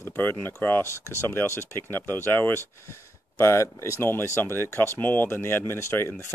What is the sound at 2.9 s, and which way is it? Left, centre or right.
Speech, left.